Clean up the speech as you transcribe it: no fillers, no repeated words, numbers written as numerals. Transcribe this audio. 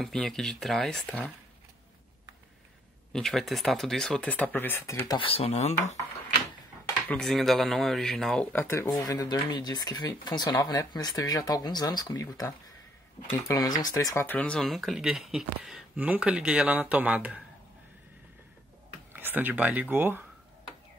Tampinha aqui de trás, tá? A gente vai testar tudo isso, vou testar pra ver se a TV tá funcionando. O plugzinho dela não é original. Até o vendedor me disse que funcionava, né? Mas essa TV já tá há alguns anos comigo, tá? Tem pelo menos uns 3, 4 anos, eu nunca liguei. Nunca liguei ela na tomada. Standby ligou.